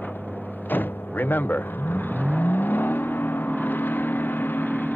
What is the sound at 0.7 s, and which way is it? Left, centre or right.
Vehicle, left.